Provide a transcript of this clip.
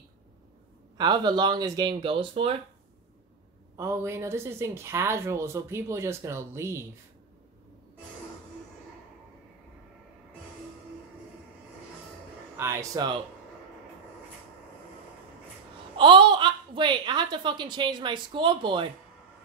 However long this game goes for. Oh wait, no, this isn't casual, so people are just gonna leave. Alright, so... Oh, wait, I have to fucking change my scoreboard.